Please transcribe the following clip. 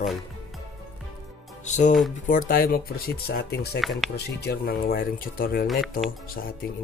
So, before tayo mag-proceed sa ating second procedure ng wiring tutorial nito sa ating